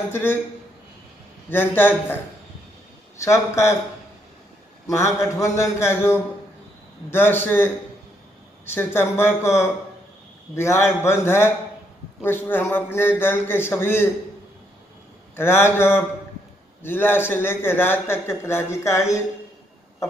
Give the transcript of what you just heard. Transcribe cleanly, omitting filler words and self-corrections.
जनता दल सबका महागठबंधन का जो 10 सितंबर को बिहार बंद है, उसमें हम अपने दल के सभी राज्य और जिला से लेकर राज्य तक के पदाधिकारी।